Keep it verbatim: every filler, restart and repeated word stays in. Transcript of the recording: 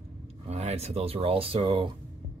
All right, so those are also